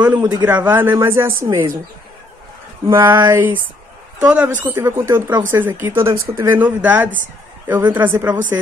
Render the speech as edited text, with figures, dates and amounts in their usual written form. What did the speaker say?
Ânimo de gravar, né? Mas é assim mesmo. Mas toda vez que eu tiver conteúdo pra vocês aqui, toda vez que eu tiver novidades, eu venho trazer pra vocês.